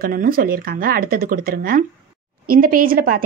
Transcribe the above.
இருக்கணும்னு சொல்லியிருக்காங்க. அடுத்தது கொடுத்துருங்க. இந்த பேஜில்.